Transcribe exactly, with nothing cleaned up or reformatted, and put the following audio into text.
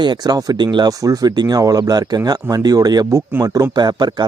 Extra ஃபிட்டிங்கில் full ஃபிட்டிங்கும் அவைலபிளாக இருக்குங்க. வண்டியோடைய book மற்றும் பேப்பர்.